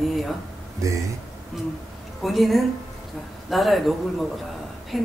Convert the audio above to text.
아니에요. 네. 본인은 나라의 녹을 먹어라.